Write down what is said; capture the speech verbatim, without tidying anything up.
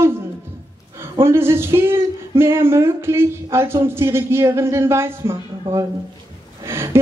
Und es ist viel mehr möglich, als uns die Regierenden weismachen wollen.